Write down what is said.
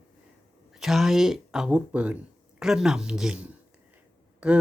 ใช้อาวุธปืนกระหน่ำยิง